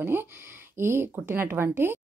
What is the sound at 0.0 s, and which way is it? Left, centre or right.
A woman's voice, right.